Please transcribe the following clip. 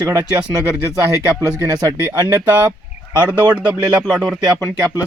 घडाची असणं गरजेचं आहे कॅपलस घेण्यासाठी, अन्यथा अर्धवट दबलेल्या प्लॉटवरती आपण कॅपलस.